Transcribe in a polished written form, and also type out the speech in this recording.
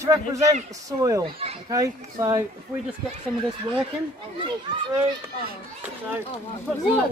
Represent the soil, okay? So if we just get some of this working, I'll talk you through. So put some